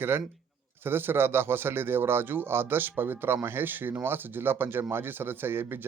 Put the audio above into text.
ಕಿರಣ್, ಸದಸ್ಯರಾದ ಹೊಸಳ್ಳಿ ದೇವರಾಜು, ಆದರ್ಶ್, ಪವಿತ್ರ ಮಹೇಶ್, ಶ್ರೀನಿವಾಸ್, ಜಿಲ್ಲಾ ಪಂಚಾಯತ್ ಮಾಜಿ ಸದಸ್ಯ ಎಬಿ.